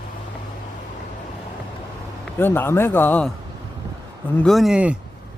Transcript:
이 남해가 은근히